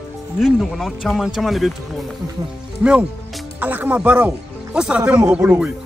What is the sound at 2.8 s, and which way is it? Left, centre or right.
A man's voice, centre.